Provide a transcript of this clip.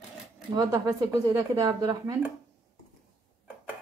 نوضح بس الجزء ده كده يا عبد الرحمن.